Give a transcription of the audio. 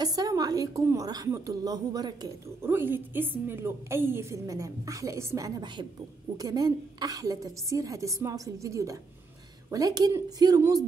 السلام عليكم ورحمة الله وبركاته. رؤية اسم لؤي في المنام، أحلى اسم أنا بحبه، وكمان أحلى تفسير هتسمعه في الفيديو ده، ولكن في رموز.